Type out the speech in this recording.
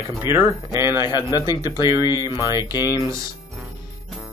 Computer, and I had nothing to play my games.